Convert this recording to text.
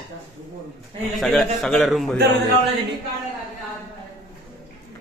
सगळ्या सगळ्या रूम मध्ये.